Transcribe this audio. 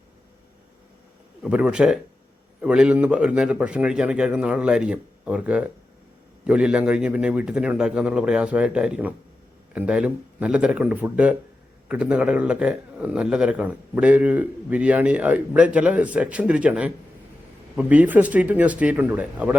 അപ്പോൾ ഒരു പക്ഷേ വെളിയിൽ നിന്ന് ഒരു നേരം ഭക്ഷണം കഴിക്കാനൊക്കെ ആയിരുന്ന ആളുകളായിരിക്കും. അവർക്ക് ജോലിയെല്ലാം കഴിഞ്ഞ് പിന്നെ വീട്ടിൽ തന്നെ ഉണ്ടാക്കുക എന്നുള്ള പ്രയാസമായിട്ടായിരിക്കണം. എന്തായാലും നല്ല തിരക്കുണ്ട്. ഫുഡ് കിട്ടുന്ന കടകളിലൊക്കെ നല്ല തിരക്കാണ്. ഇവിടെ ഒരു ബിരിയാണി, ഇവിടെ ചില സെക്ഷൻ തിരിച്ചാണേ. ഇപ്പോൾ ബീഫ് സ്ട്രീറ്റും ഞാൻ സ്ട്രീറ്റ് ഉണ്ട് ഇവിടെ. അവിടെ.